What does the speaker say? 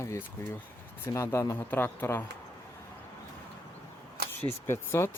Навіскою. Ціна даного трактора 6500.